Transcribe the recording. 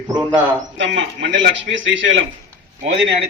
ఇప్పుడున్న తమ్మ మండె లక్ష్మి శ్రీశైలం మోదిని.